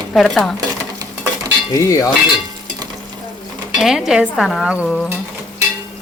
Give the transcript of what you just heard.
పెడతా. చెయ్యి, ఆన్ చేయి. ఏం చేస్తాను, ఆగు.